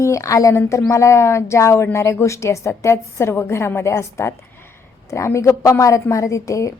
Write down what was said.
आल्यानंतर मला ज्या आवडणाऱ्या गोष्टी असतात त्याच सर्व घरामध्ये असतात. तर आम्ही गप्पा मारत मारत इथे.